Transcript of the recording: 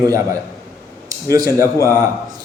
လို့ရပါတယ်။ပြီးလို့ရှိရင်အခုက